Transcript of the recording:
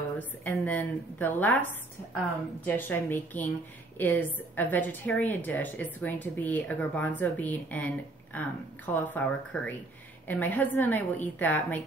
And then the last dish I'm making is a vegetarian dish. It's going to be a garbanzo bean and cauliflower curry. And my husband and I will eat that. My